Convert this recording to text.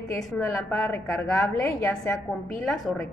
Que es una lámpara recargable, ya sea con pilas o recargable.